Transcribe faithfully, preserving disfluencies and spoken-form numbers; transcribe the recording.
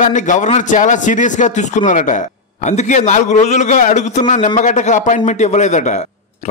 Governor చాలా serious గా తీసుకున్నారట. అందుకే నాలుగు రోజులుగా అడుగుతున్న నిమ్మగడ్డకు అపాయింట్మెంట్ ఇవ్వలేదట.